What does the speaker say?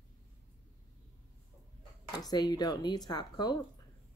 They say you don't need top coat.